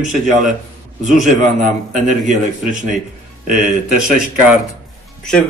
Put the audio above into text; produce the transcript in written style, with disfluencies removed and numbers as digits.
Przedziale zużywa nam energii elektrycznej te 6 kart. Przy